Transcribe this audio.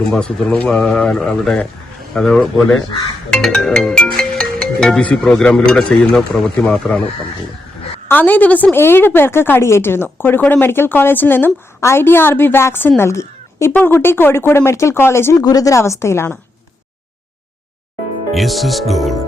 കുടുംബാസൂത്രണവും അവിടെ അതേപോലെ ABC പ്രോഗ്രാമിലൂടെ ചെയ്യുന്ന പ്രവൃത്തി മാത്രമാണ് പറഞ്ഞത്. അന്നേ ദിവസം 7 പേർക്ക് കടിയേറ്റിരുന്നു. കോഴിക്കോട് മെഡിക്കൽ കോളേജിൽ നിന്നും IDRB vaccine നൽകി. ഇപ്പോൾ കുട്ടി കോഴിക്കോട് മെഡിക്കൽ കോളേജിൽ ഗുരുതരാവസ്ഥയിലാണ്. SS Gold.